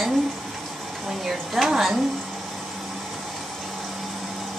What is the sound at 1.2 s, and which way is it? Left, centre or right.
Speech, centre.